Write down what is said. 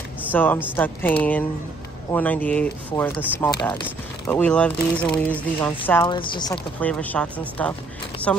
So I'm stuck paying $1.98 for the small bags. But we love these and we use these on salads, just like the flavor shots and stuff. So I'm